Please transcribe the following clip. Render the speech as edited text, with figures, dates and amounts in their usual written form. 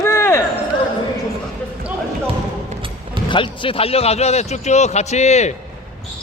같이 달려가줘야 돼. 쭉쭉 같이.